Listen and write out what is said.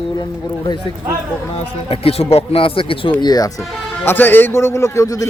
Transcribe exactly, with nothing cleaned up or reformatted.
গরু উঠাইছে, কিছু বকনা আছে। কিছু বকনা আছে, কিছু ইয়ে আছে। আচ্ছা, এই গরুগুলো কেউ যদি